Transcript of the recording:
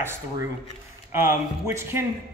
Through, which can